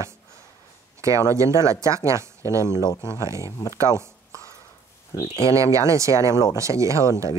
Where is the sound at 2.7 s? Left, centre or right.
Left.